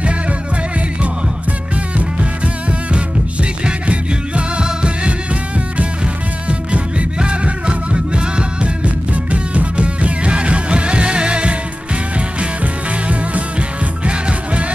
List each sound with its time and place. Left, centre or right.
2.1 s music: right
7.2 s music: right
14.0 s music: right